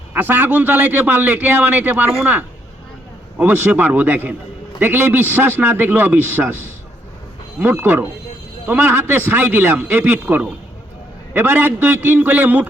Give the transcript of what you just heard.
আচ্ছা, আগুন জ্বালাইতে পারলে টেহা বানাইতে পারবো না? অবশ্যই পারবো। দেখেন, দেখলে বিশ্বাস, না দেখলে অবিশ্বাস। মুট করো, তোমার হাতে ছাই দিলাম, এপিট করো। এবার 1 2 3 করলে মুট।